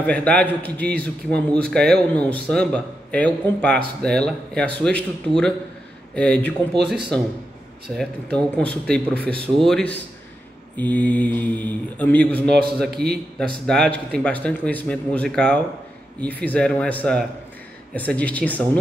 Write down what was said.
Verdade, o que diz o que uma música é ou não samba é o compasso dela, é a sua estrutura de composição, certo? Então eu consultei professores e amigos nossos aqui da cidade que têm bastante conhecimento musical e fizeram essa distinção.